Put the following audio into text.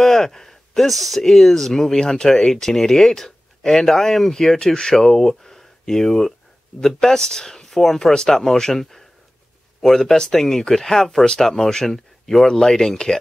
This is Movie Hunter 1888, and I am here to show you the best form for a stop motion, or the best thing you could have for a stop motion, your lighting kit.